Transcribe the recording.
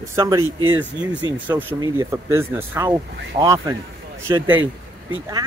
If somebody is using social media for business, how often should they be